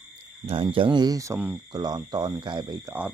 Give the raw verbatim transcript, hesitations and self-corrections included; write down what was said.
ថាអញ្ចឹងឯងសុំកឡនតនកែបអីក៏អត់។